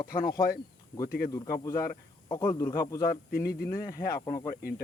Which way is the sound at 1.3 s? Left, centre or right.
Centre.